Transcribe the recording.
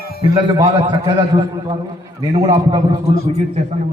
పిల్లల్ని బాగా చక్కగా చూసుకుంటారు. నేను కూడా అప్పుడప్పుడు స్కూల్ విజిట్ చేస్తాను.